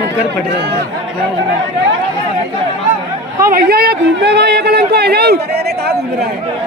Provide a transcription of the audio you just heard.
कर फट रहा है। हाँ भैया ये घूमने का एक रंग को आ जाओ। कहाँ घूम रहा है?